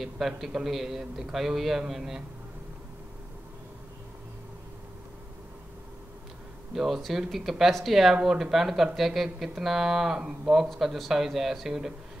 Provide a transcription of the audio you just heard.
Practically दिखाई हुई है मैंने। जो सीड की कैपेसिटी है वो डिपेंड करती है कि कितना बॉक्स का जो साइज़ है सीड।